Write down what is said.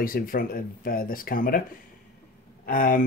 In front of this camera.